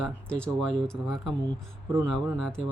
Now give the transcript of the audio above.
tejo vāyo tadāgamuṃ, varuṇā vāruṇā devā